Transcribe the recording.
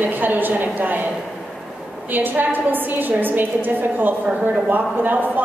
A ketogenic diet. The intractable seizures make it difficult for her to walk without falling.